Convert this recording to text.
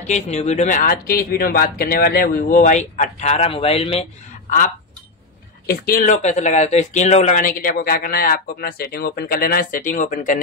के इस new video में आज के इस वीडियो में बात करने वाले हैं Vivo Y18 mobile में आप स्क्रीन लॉक कैसे लगा सकते हो। स्क्रीन लॉक लगाने के लिए आपको क्या करना है, आपको अपना सेटिंग ओपन कर लेना है। सेटिंग ओपन करने